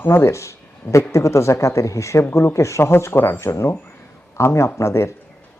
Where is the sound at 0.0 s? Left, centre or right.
Left.